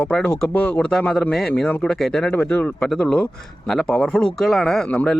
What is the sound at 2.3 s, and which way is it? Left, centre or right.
Speech, left.